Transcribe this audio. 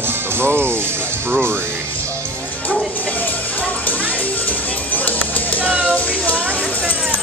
The Rogue Brewery.